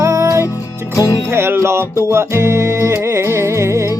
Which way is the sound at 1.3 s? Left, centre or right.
Right.